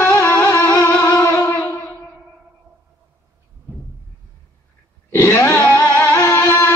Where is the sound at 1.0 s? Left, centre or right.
Left.